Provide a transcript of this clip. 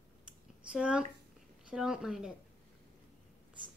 So don't mind it. It's